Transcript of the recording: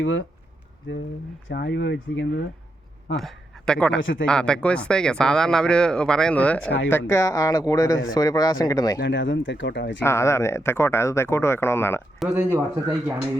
ഇത് ചായ്വ് വെച്ചിരിക്കുന്നത് തെക്കോട്ട്. വശത്തേക്ക്. തെക്ക് വശത്തേക്ക്. സാധാരണ അവർ പറയുന്നത് തെക്ക് ആണ് കൂടുതൽ സൂര്യപ്രകാശം കിട്ടുന്നത്. അതും തെക്കോട്ടാണ് വെച്ചിരിക്കുന്നത്. അതാണ് തെക്കോട്ട്, അത് തെക്കോട്ട് വെക്കണമെന്നാണ്. 25 വർഷത്തേക്കാണ്.